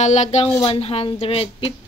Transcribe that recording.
Halagang 150.